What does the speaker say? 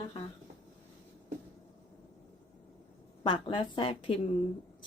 นะคะ ปักและแทรกพิมพ์